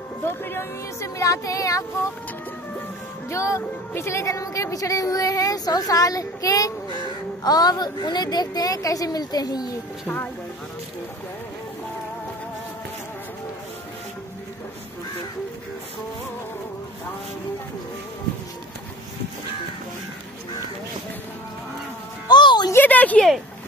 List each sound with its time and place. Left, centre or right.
0.2 s speech: left
1.0 s speech: left
3.3 s a woman's voice: left
7.4 s a woman's voice: left
10.0 s speech: left
22.3 s music: left
22.8 s a sound: left